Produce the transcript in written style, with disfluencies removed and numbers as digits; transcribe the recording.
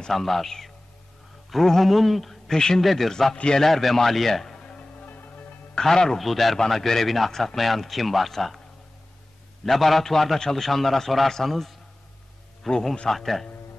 İnsanlar. Ruhumun peşindedir zaptiyeler ve maliye. Kara ruhlu der bana görevini aksatmayan kim varsa. Laboratuvarda çalışanlara sorarsanız, ruhum sahte.